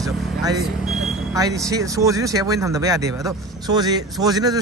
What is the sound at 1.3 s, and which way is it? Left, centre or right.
A man's voice, centre.